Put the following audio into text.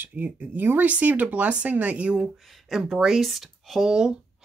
You received a blessing that you embraced wholeheartedly.